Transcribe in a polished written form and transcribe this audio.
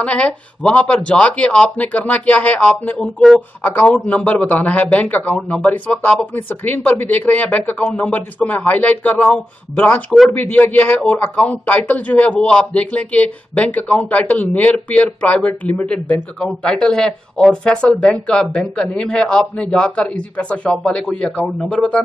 है। वहां पर जाके आपने करना क्या है, आपने उनको अकाउंट नंबर बताना है, bank account number. इस वक्त आप अपनी स्क्रीन पर भी देख रहे हैं bank account number जिसको मैं हाईलाइट कर रहा हूं, ब्रांच कोड भी दिया गया है और अकाउंट टाइटल जो है वो आप देख लें कि bank account title near peer private limited bank account title है और फैसल बैंक का नेम है। आपने जाकर इजी पैसा शॉप वाले को ये अकाउंट नंबर बताना।